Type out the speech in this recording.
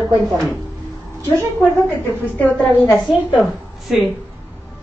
Cuéntame, yo recuerdo que te fuiste a otra vida, ¿cierto? Sí.